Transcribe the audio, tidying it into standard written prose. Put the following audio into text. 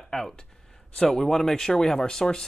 Out. So we want to make sure we have our source.